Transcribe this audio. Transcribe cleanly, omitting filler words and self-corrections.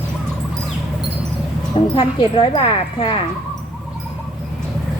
1,700 บาทค่ะ